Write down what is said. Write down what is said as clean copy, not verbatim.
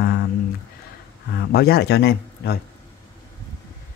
báo giá lại cho anh em. Rồi.